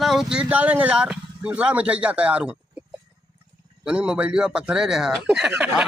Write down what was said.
हूँ, चीर डालेंगे यार, दूसरा मिठैया तैयार हूँ। तो नहीं मोबाइलिया पत्थरे रहा।